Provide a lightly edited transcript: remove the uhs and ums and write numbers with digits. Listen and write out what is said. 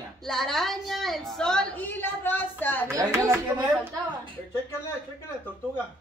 La araña, el sol y la rosa. ¿Quién es? Chéquele, chéquele, tortuga.